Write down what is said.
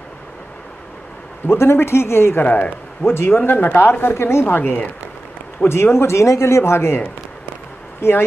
बुद्ध ने भी ठीक यही करा है। वो जीवन का नकार करके नहीं भागे हैं, वो जीवन को जीने के लिए भागे हैं कि यहाँ।